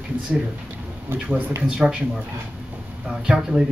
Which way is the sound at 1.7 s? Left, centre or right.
Centre.